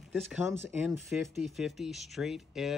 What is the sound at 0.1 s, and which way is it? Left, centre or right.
Speech, centre.